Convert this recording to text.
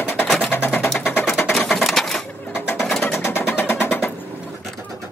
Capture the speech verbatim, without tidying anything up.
(no speech)